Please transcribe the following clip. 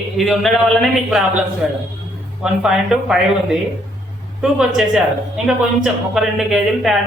ఇది ఉండడం వల్లనే మీకు ప్రాబ్లమ్స్ మేడం. 1.5 ఉంది, 2కి వచ్చేసారు. ఇంకా కొంచెం ఒక 2 కేజీలు ఫ్యాట్.